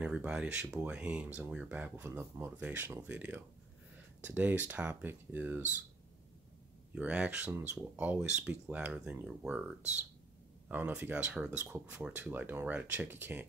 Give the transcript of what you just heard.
Everybody, it's your boy Heems, and we are back with another motivational video. Today's topic is your actions will always speak louder than your words. I don't know if you guys heard this quote before too, like don't write a check you can't